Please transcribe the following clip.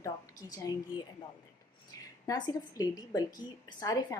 Adopt की जाएंगी and all that. ना सिर्फ लेडी बल्कि सारे।